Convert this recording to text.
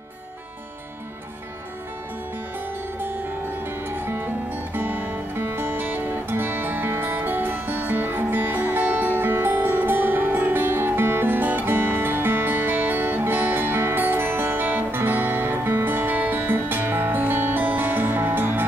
(no speech)